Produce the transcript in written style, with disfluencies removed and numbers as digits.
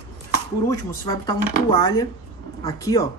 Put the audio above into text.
Por último, você vai botar uma toalha aqui, ó.